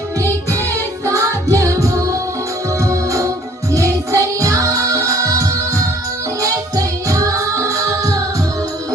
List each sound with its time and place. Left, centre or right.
0.2 s music: right